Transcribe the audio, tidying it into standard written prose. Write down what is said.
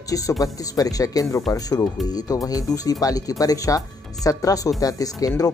2532 परीक्षा केंद्रों पर शुरू हुई, तो वहीं दूसरी पाली की परीक्षा 1733 केंद्रों।